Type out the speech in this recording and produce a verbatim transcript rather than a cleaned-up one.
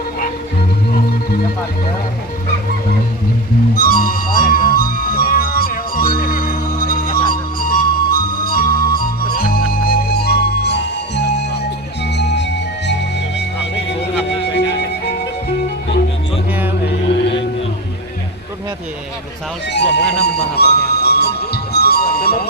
รถแห่ไอ้ รถแห่ที่ลูกสาวร่วมงานนำมาครับเป็นรถ